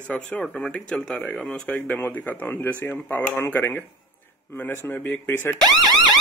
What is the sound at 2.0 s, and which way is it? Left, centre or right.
Speech, left.